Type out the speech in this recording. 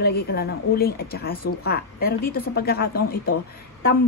Lagay ka lang ng uling at saka suka. Pero dito sa pagkakataong ito,